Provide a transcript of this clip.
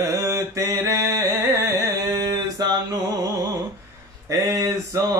تیرے سانوں اے۔